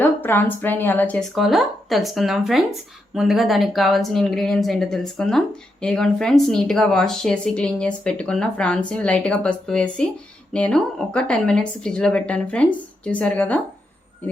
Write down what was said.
Prawns ఫ్రైని ఎలా చేసుకోవాలో తెలుసుకుందాం ఫ్రెండ్స్. ముందుగా దానికి కావాల్సిన ఇంగ్రీడియంట్స్ ఏంటో తెలుసుకుందాం. ఇదిగోండి ఫ్రెండ్స్, నీట్గా వాష్ చేసి క్లీన్ చేసి పెట్టుకున్న ప్రాన్స్ని లైట్గా పసుపు వేసి నేను ఒక 10 మినిట్స్ ఫ్రిడ్జ్లో పెట్టాను ఫ్రెండ్స్. చూసారు కదా.